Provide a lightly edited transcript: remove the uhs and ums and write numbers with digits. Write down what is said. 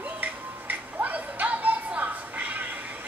Boy, it's about that time.